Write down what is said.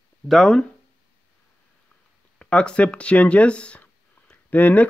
Down, accept changes. Then the next